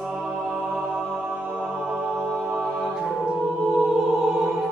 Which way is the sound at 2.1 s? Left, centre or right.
Centre.